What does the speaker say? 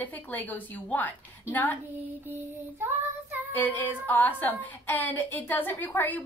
Legos you want. It is awesome. It is awesome. And it doesn't require you